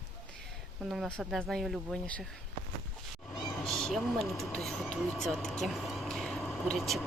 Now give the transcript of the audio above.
Воно у нас одне з найулюбленіших. А ще в мене тут ось готуються отакі курячі.